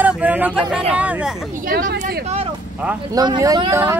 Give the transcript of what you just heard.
Pero no pasa nada. Y ya no mió el toro. ¿Ah? No mió el toro.